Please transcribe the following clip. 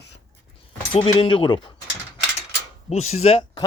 Bu birinci grup. Bu size.